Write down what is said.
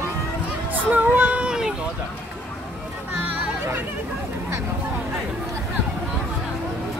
Snow White。